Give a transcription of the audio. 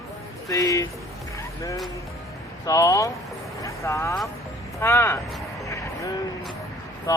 4 1 2 3 5 1